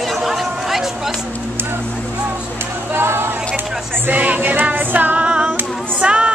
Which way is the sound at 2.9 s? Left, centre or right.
Right.